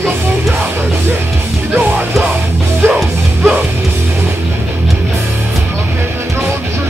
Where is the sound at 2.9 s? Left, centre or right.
Centre.